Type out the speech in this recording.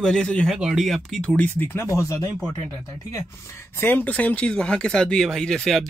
वजह से जो है गाड़ी आपकी थोड़ी सी दिखना बहुत ज़्यादा इंपॉर्टेंट रहता है, ठीक है। Same to same चीज़ वहाँ के साथ भी है भाई। जैसे आप